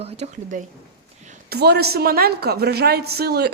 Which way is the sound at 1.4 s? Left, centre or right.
Right.